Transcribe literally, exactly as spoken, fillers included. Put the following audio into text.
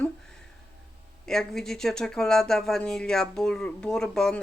Jak widzicie, czekolada, wanilia, bur-, bourbon.